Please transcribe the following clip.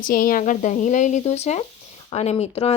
અહીંયા આગળ દહીં લઈ લીધું છે. અને મિત્રો,